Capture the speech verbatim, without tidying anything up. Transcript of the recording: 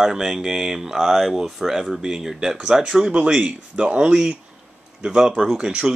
Spider-Man game, I will forever be in your debt, because I truly believe the only developer who can truly